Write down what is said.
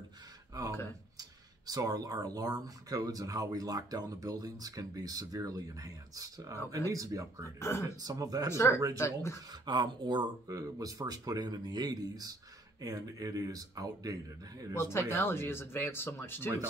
Okay. So our alarm codes and how we lock down the buildings can be severely enhanced. It needs to be upgraded. Some of that is original or was first put in the 80s, and it is outdated. Well, technology has advanced so much too.